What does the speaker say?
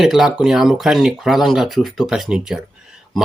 లాక్కుని ఆ ముఖాన్ని క్రోధంగా చూస్తూ ప్రశ్నించాడు.